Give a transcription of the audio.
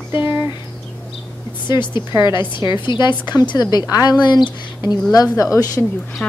There. It's seriously paradise here. If you guys come to the Big Island and you love the ocean, you have